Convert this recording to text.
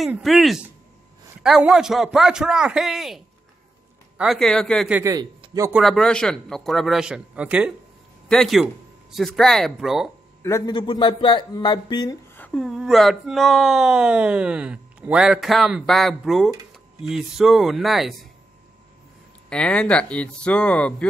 Peace. I want your patron here. Okay. Your collaboration, no collaboration. Okay. Thank you. Subscribe, bro. Let me to put my pin right now. Welcome back, bro. It's so nice. And it's so beautiful.